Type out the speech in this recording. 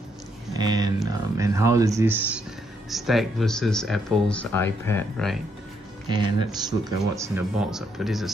And how does this stack versus Apple's iPad, right? And let's look at what's in the box. I put this